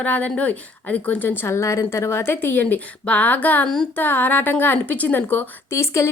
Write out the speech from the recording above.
రాదండోయ్. అది కొంచెం చల్లారిన తర్వాతే తీయండి. బాగా అంత ఆరాటంగా అనిపించింది అనుకో, తీసుకెళ్ళి.